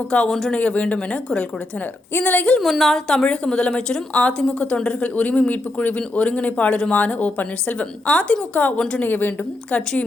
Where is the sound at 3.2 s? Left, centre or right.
Centre.